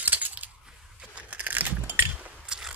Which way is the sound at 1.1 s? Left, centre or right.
Right.